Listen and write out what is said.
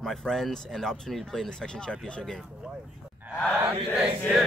My friends, and the opportunity to play in the section championship game. Happy Thanksgiving!